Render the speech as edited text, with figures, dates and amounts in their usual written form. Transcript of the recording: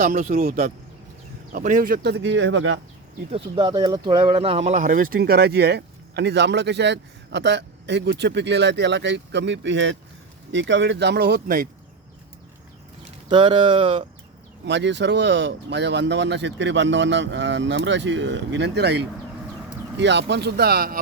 जांभळं सुरू होतात. आपण हे होऊ शकतात की हे बघा, इथंसुद्धा आता याला थोड्या वेळानं आम्हाला हार्वेस्टिंग करायची आहे. आणि जांभळं कसे आहेत, आता हे गुच्छ पिकलेलं आहे, याला काही कमी हे आहेत, एका वेळेस जांभळं होत नाहीत. तर माझी सर्व माझ्या बांधवांना, शेतकरी बांधवांना नम्र अशी विनंती राहील की आपणसुद्धा.